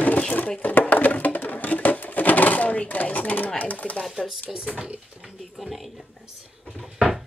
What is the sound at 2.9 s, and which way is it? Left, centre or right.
Speech, left.